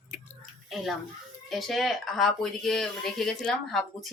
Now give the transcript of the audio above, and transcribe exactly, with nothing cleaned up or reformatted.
এলাম, এসে হাফ ওইদিকে রেখে গেছিলাম, হাফ গুছিয়ে।